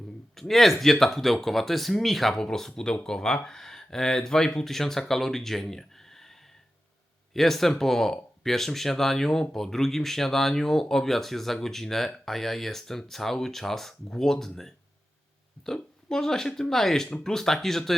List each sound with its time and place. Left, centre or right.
0.3 s speech: centre